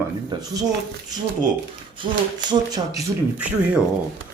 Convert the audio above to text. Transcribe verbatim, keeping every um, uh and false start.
안 됩니다. 수소 수소도 수소, 수소차 기술인이 필요해요.